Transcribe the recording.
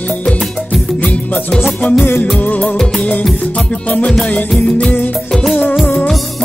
මින්පසු අප මේ ලෝකේ අපි පමණයි ඉන්නේ. ඕ.